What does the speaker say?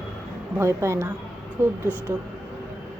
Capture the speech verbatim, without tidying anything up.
ভয় পায় না, খুব দুষ্ট।